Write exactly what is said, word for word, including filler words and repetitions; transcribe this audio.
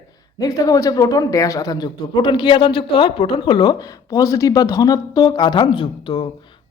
Next দেখো বলছে proton dash আধানযুক্ত। Proton কি আধানযুক্ত হয়? প্রোটন হলো পজিটিভ বা ধনাত্মক আধানযুক্ত।